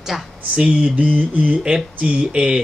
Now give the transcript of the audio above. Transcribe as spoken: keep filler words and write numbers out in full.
จ้ะ C D E F G A.